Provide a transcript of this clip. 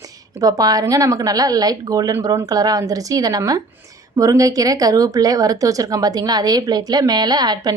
இப்போ பாருங்கள், நமக்கு நல்லா light golden brown கலராக வந்துருச்சு. இதை நம்ம முருங்கைக்கீரை கருவேப்பிலை வறுத்து வச்சுருக்கோம் பார்த்தீங்களா, அதே பிளேட்டில் மேலே ஆட் பண்ணி.